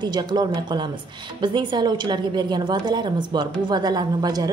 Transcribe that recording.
Natija qilolmay qolamiz. Bizning saylovchilarga bergan va'dalarimiz bor. Bu va'dalarni bajarish.